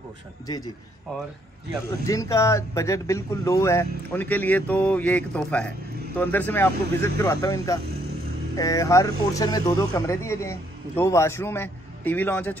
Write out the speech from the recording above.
Portion. जी जी। और जी आप तो जिनका बजट बिल्कुल लो है उनके लिए तो ये एक तोहफा है। तो अंदर से मैं आपको विजिट करवाता हूँ इनका। हर पोर्शन में दो दो कमरे दिए गए हैं, दो वाशरूम है, टीवी लॉन्च है।